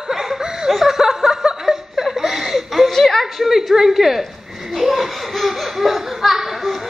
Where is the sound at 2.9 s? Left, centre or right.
Centre.